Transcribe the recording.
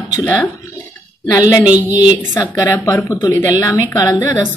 ஆக்சுவலாக நல்ல நெய், சர்க்கரை, பருப்புத்தூள் இதெல்லாமே கலந்து அதை.